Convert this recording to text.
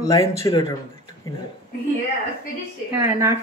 Line ছিল এটার মধ্যে একটা কিনারে। Yeah, finishing. হ্যাঁ, না।